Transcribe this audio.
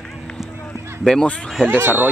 Vemos el desarrollo.